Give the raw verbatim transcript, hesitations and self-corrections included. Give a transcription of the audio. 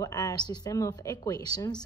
A system of equations.